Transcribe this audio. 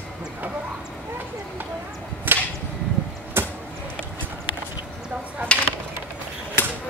Goiaba? É, cheiro de goiaba. Não dá um sabor.